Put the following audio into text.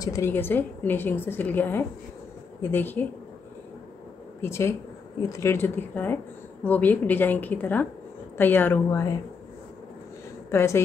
अच्छे तरीके से फिनिशिंग से सिल गया है। ये देखिए पीछे ये थ्रेड जो दिख रहा है वो भी एक डिज़ाइन की तरह तैयार हुआ है। तो ऐसे ही।